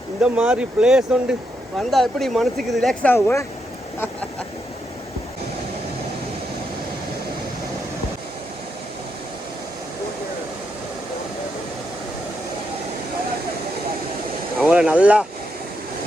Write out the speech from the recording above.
இந்த மாதிரி பிளேஸ் வந்து வந்தால் எப்படி மனசுக்கு ரிலாக்ஸ் ஆகும்? அவங்கள நல்லா.